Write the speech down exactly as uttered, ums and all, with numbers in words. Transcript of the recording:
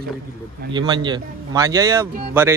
ये म्हणजे मांजा या बरेली?